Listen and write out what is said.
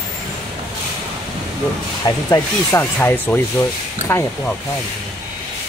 又还是在地上拆，所以说看也不好看，这个。